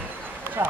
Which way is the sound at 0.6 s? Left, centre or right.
Right.